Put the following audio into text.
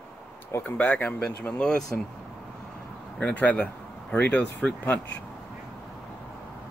Welcome back. I'm Benjamin Lewis, and we're going to try the Jarritos Fruit Punch.